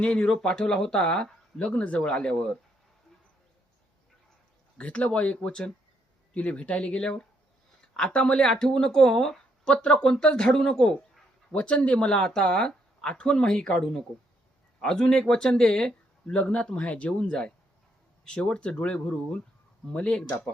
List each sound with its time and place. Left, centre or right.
0.0 s a woman's voice: left
4.8 s a woman's voice: left
11.5 s a woman's voice: left